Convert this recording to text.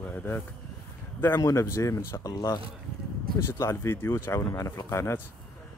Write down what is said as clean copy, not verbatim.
هذاك. دعمونا ب j'aime ان شاء الله باش يطلع الفيديو، تعاونوا معنا في القناة.